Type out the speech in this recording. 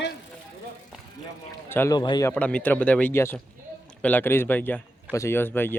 ચાલો ભાઈ, આપણા મિત્ર બધા વહી ગયા છે. પેલા ક્રિશભાઈ ગયા, પછી યશભાઈ ગયા.